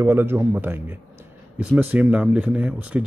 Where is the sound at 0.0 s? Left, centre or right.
Centre.